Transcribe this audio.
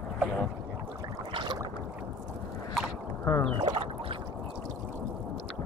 No. Huh.